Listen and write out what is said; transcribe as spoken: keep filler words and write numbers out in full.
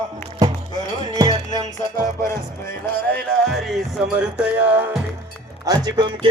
करून यज्ञम सकळ परस्पैला राहिला हरी समर्थ यामी. आचिकम.